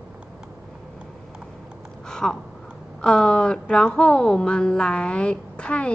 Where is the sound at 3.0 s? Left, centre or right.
Centre.